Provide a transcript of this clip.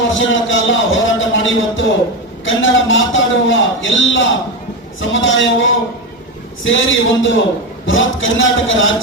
ವರ್ಷಗಳ ಕಾಲ ಹೋರಾಟ ಮಾಡಿ ಇವತ್ತು ಕನ್ನಡ ಮಾತಾಡುವ ಎಲ್ಲ ಸಮುದಾಯವು ಸೇರಿ ಒಂದು ಬೃಹತ್ ಕರ್ನಾಟಕ ರಾಜ್ಯ.